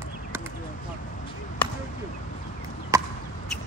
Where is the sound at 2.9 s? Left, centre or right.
Centre.